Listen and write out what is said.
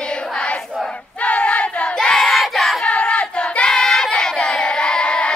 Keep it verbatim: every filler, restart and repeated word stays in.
New high score. Da da da da da da da da da.